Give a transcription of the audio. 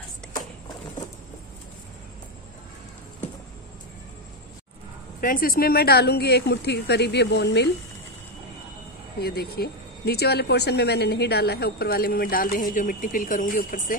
Friends, इसमें मैं डालूंगी एक मुट्ठी के करीब ये बोन मिल। ये देखिए, नीचे वाले पोर्शन में मैंने नहीं डाला है, ऊपर वाले में मैं डाल रही हूँ जो मिट्टी फिल करूंगी ऊपर से।